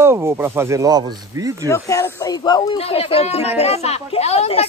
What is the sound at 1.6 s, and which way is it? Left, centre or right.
A woman's voice, centre.